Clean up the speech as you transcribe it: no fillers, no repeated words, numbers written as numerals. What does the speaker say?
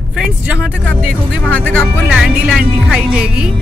Friends, जहाँ तक आप देखोगे वहाँ तक आपको लैंड ही लैंड दिखाई देगी।